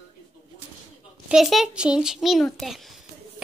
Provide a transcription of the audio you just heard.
Peste 5 minute.